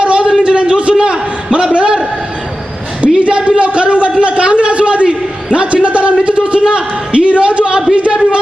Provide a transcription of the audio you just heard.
రోజుల నుంచి నేను చూస్తున్నా మన బ్రదర్ బీజేపీలో కరువు కట్టిన కాంగ్రెస్ వాది, నా చిన్నతనం నుంచి చూస్తున్నా. ఈ రోజు ఆ బీజేపీ.